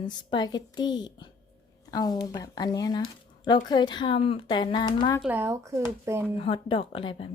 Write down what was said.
สปาเกตตี้ เอาแบบอันเนี้ยนะ เราเคยทำแต่นานมากแล้วคือเป็นฮอทดอกอะไรแบบ